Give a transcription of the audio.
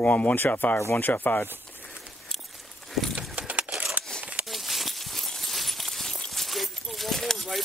One shot fired, one shot fired. Put one more right.